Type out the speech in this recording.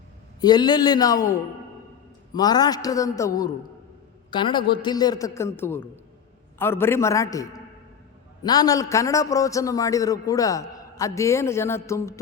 ಎಲ್ಲೆಲ್ಲಿ ನಾವು ಮಹಾರಾಷ್ಟ್ರದಂಥ ಊರು, ಕನ್ನಡ ಗೊತ್ತಿಲ್ಲದೆ ಇರತಕ್ಕಂಥ ಊರು, ಅವ್ರು ಬರೀ ಮರಾಠಿ. ನಾನು ಅಲ್ಲಿ ಕನ್ನಡ ಪ್ರವಚನ ಮಾಡಿದರೂ ಕೂಡ ಅದೇನು ಜನ ತುಂಬ.